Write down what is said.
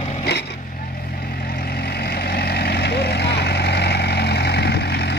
Turun, ah.